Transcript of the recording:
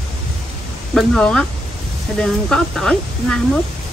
Bình thường á thì đừng có ốp tỏi, hôm nay không ốp.